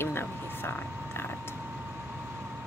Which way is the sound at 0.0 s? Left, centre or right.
Left.